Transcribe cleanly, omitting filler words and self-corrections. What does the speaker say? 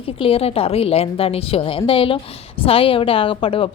എനിക്ക് ക്ലിയറായിട്ട് അറിയില്ല എന്താണ് ഇഷ്യൂ എന്ന്. എന്തായാലും സായി അവിടെ ആകപ്പാട്.